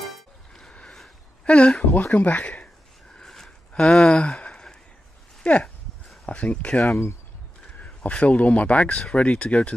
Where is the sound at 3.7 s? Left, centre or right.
Left.